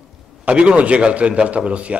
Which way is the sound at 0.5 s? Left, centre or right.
Right.